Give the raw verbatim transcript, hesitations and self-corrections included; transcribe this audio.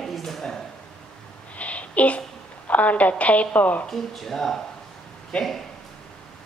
Is the pen? It's on the table. Good job. Okay.